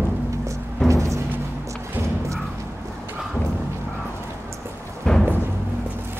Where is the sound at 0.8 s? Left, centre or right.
Right.